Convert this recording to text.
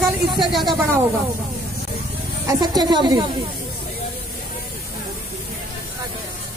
कल इससे ज्यादा बड़ा होगा। SHO साहब जी।